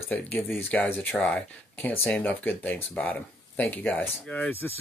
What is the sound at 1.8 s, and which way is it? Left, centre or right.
Speech, left.